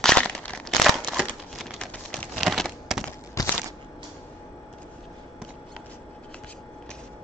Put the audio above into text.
(no speech)